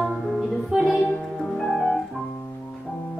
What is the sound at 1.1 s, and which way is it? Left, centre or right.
Music, centre.